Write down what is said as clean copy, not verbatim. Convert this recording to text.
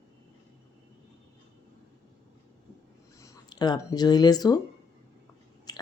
હવે આપણે જોઈ લેશું.